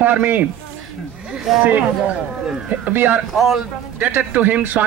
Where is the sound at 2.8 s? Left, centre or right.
Right.